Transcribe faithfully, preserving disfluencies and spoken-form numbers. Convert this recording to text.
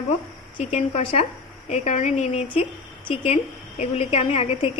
Chicken কষা, এই কারণে নিয়ে নিয়েছি চিকেন। এগুলিকে আমি আগে থেকে।